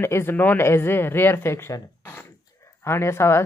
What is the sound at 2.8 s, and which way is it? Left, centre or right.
Speech, left.